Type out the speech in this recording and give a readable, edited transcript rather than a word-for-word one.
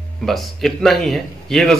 बस इतना ही है। ये।